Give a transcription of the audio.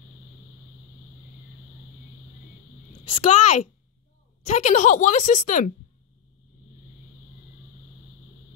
Sky! Taking the hot water system!